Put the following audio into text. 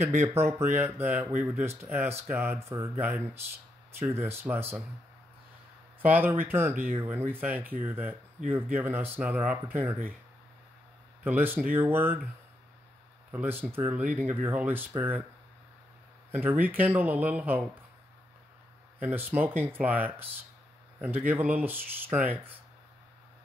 It'd be appropriate that we would just ask God for guidance through this lesson. Father, we turn to you and we thank you that you have given us another opportunity to listen to your word, to listen for your leading of your Holy Spirit, and to rekindle a little hope in the smoking flax, and to give a little strength.